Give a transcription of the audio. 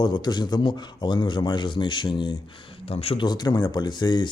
2 тижні тому, а вони вже майже знищені. Там щодо затримання поліцейських.